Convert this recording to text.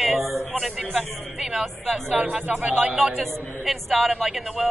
Is one of the best females that Stardom has to offer, like not just in Stardom, like in the world.